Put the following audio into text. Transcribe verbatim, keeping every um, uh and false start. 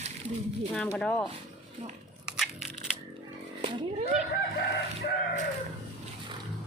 งามกระดอ เอาดิดิ